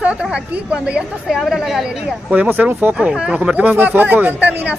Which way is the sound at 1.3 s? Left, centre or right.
Centre.